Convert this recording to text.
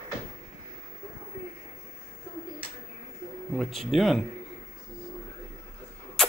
What you doing?